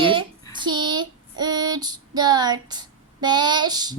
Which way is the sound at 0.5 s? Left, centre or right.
Centre.